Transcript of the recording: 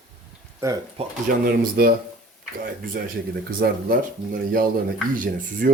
Evet, patlıcanlarımız da gayet güzel şekilde kızardılar. Bunların yağlarını iyicene süzüyor.